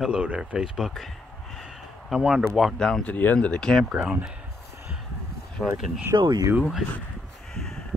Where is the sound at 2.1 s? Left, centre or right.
Centre.